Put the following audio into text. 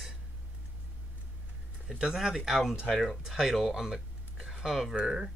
It doesn't have the album title on the cover.